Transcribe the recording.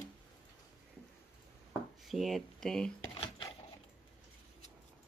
7.